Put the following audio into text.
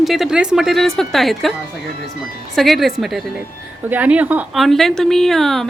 तुमच्या इथे dress materials फक्त आहेत का? हा, सगळे ड्रेस मटेरियल. सगळे ड्रेस मटेरियल आहेत. ओके. आणि हो, ऑनलाईन तुम्ही